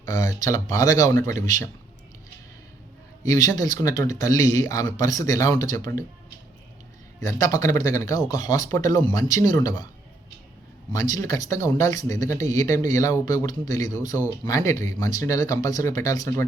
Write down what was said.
చాలా బాధగా ఉన్నటువంటి విషయం. ఈ విషయం తెలుసుకున్నటువంటి తల్లి ఆమె పరిస్థితి ఎలా ఉంటుందో చెప్పండి. ఇదంతా పక్కన పెడితే కనుక ఒక హాస్పిటల్లో మంచినీరు ఉండవా? మంచినీళ్ళు ఖచ్చితంగా ఉండాల్సిందే. ఎందుకంటే ఏ టైంలో ఎలా ఉపయోగపడుతుందో తెలియదు. సో మ్యాండేటరీ మంచినీళ్ళు అనేది కంపల్సరీగా పెట్టాల్సినటువంటి.